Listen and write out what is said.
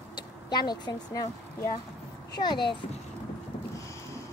That makes sense now. Yeah, sure it is.